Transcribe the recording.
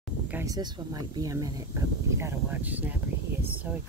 Guys, this one might be a minute, but you gotta watch Snapper. He is so